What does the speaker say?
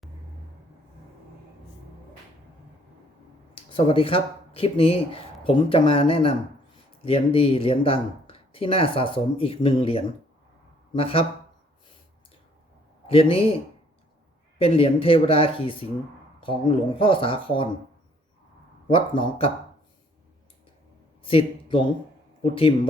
สวัสดีครับ คลิปนี้ผมจะมาแนะนำ เหรียญดีเหรียญดังที่น่าสะสมอีกหนึ่งเหรียญ นะครับ เหรียญนี้ เป็นเหรียญเทวดาขี่สิงห์ของหลวงพ่อสาคร วัดหนองกับ ศิษย์หลวงปู่ทิม